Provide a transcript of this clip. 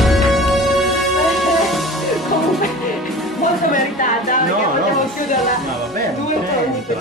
Comunque molto meritata, perché potevo chiuderla ma vabbè, due tondi.